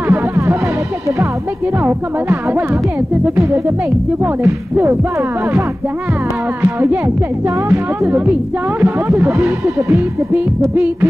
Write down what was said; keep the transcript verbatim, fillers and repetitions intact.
Come on and take it rock, make it all come alive. While you dance to the rhythm that makes you want it to vibe. Rock the house, yes, yes, y'all. To the beat, y'all. To the beat, to the beat, the beat, the beat.